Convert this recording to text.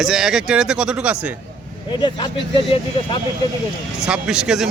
আচ্ছা, এক এক ট্রেতে কতটুকু আছে? এটা 26 কেজি, এদিকে 26 কেজি। 26 কেজি।